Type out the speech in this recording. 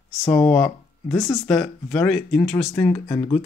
So this is the very interesting and good